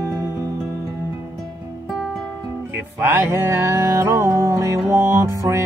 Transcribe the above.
If I had only one friend.